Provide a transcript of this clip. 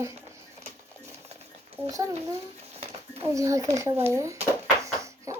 Olsa da oluyor arkadaşlar bayağı.